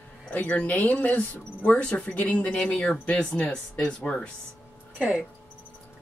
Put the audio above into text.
Your name is worse, or forgetting the name of your business is worse? Okay.